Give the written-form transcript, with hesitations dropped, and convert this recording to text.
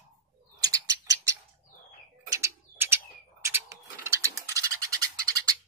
(no speech)